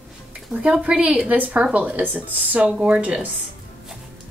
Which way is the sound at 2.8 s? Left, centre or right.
Right.